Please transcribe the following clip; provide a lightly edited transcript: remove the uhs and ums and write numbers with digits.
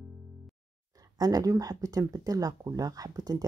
أنا اليوم حبيت نبدل la couleur، حبيت ندير.